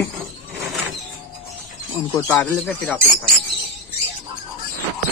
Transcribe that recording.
उनको उतार लेते हैं, फिर आपको दिखाते हैं।